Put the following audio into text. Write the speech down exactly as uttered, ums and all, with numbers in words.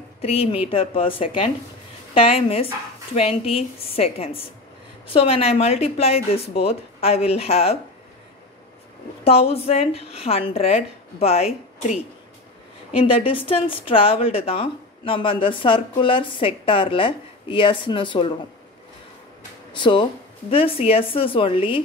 three meter per second. Time is twenty seconds. So when I multiply this both, I will have thousand hundred by three. இந்த distance travelled தான் நம்ம அந்த circular செக்டாரில் எஸ்ன்னு சொல்கிறோம். So this S is only.